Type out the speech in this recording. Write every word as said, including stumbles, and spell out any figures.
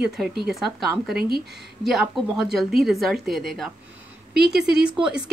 या थर्टी के साथ काम करेंगी, ये आपको बहुत जल्दी रिजल्ट दे देगा। पी की सीरीज़ को इसके।